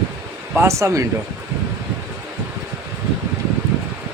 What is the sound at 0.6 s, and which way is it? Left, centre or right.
Speech, right.